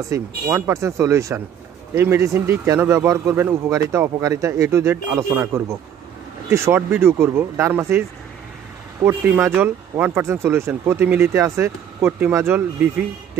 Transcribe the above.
1% solution. এই মেডিসিনটি কেন ব্যবহার করবেন, উপকারিতা অপকারিতা A to Z আলোচনা করব। একটি শর্ট ভিডিও করব। ডার্মাসিম ক্লোট্রিমাজল 1% সলিউশন, প্রতি মিলিতে আছে ক্লোট্রিমাজল BP.